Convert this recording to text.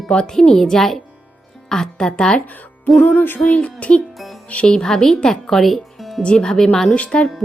পথে নিয়ে যায়। আত্মা তার পুরনো শরীর ঠিক সেইভাবেই ত্যাগ করে যেভাবে মানুষ তার।